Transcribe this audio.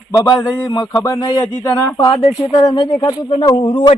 બબાલ થઈ ગઈ, ખબર નહીં હજી તને? પાદર ખેતર નહીં દેખાતું તને? હુરું હોય.